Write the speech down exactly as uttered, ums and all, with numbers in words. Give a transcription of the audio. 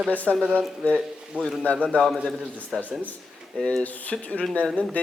Beslenmeden ve bu ürünlerden devam edebiliriz isterseniz. E, süt ürünlerinin